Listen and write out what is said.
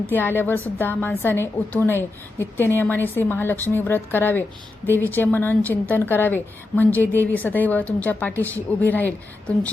आल्यावर सुद्धा माणसाने उठू नये. नित्यनियमाने श्री महालक्ष्मी व्रत करावे. देवीचे मनन चिंतन करावे, म्हणजे देवी सदैव तुमच्या पाठीशी उभी राहील. तुमची.